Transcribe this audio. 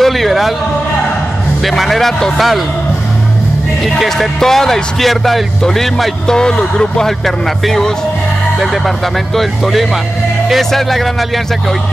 Liberal de manera total y que esté toda la izquierda del Tolima y todos los grupos alternativos del departamento del Tolima. Esa es la gran alianza que hoy